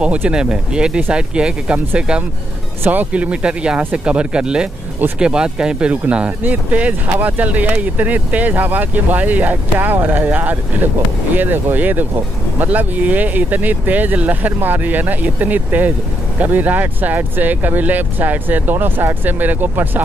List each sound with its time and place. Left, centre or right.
0.0 s speech: right
2.8 s speech: right